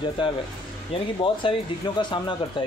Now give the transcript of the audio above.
जाता है, यानी कि बहुत सारी दिक्कतों का सामना करता है।